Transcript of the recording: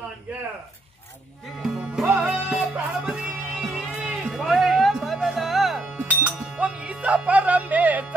ஓம் ஈசா பரமேச.